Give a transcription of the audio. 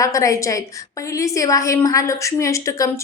करायच्या आहेत. पहिली सेवा आहे महालक्ष्मी अष्टकमची.